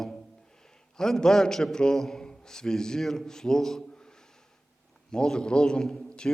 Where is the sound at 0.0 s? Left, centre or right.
Centre.